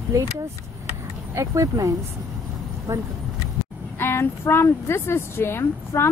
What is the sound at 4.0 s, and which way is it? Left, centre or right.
Speech, left.